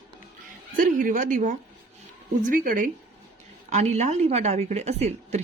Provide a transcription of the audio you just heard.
जर हिरवा दिवा उजवीकडे आणि लाल दिवा डावीकडे असेल तर.